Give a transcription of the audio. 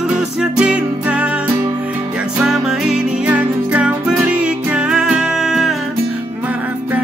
Tulusnya cinta yang selama ini yang engkau berikan. Maafkan.